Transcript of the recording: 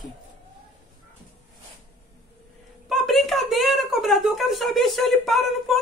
Pô, brincadeira, cobrador. Quero saber se ele para no ponto.